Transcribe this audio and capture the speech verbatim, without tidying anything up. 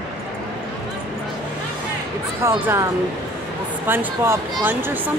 It's called um, the SpongeBob Plunge or something.